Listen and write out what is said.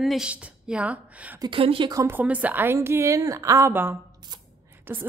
Nicht, ja. Wir können hier Kompromisse eingehen, aber das